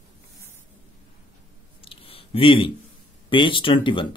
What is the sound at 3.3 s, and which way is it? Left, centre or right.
Speech, left.